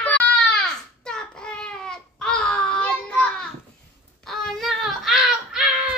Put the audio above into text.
Stop it! Oh no! Oh no! Ow! Ow!